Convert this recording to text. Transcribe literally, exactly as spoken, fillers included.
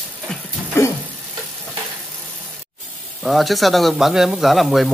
Và chiếc xe đang được bán với mức giá là mười một.